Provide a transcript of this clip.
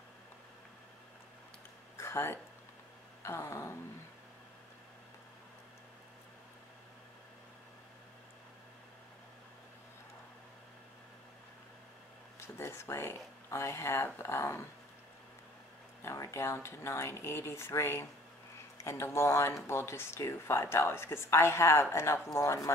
Cut, so this way I have, now we're down to 983, and the lawn we'll just do $5 because I have enough lawn money.